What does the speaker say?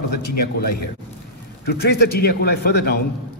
Of the taenia coli here. To trace the taenia coli further down,